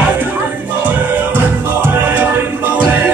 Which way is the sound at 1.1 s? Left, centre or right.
Right.